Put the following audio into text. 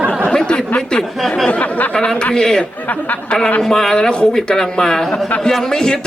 ไม่ติดไม่ติด กำลัง create กำลังมาแล้วโควิดกำลังมา ยังไม่ฮิต